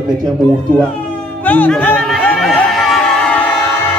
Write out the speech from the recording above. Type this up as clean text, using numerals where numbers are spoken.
Meke mutua.